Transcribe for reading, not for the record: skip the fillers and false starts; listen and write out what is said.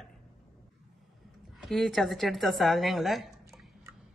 ഈ ചതച്ചെടുത്ത സാധനങ്ങൾ.